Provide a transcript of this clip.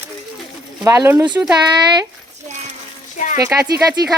વાલોનું શું થાય? કે કાચી કાચી?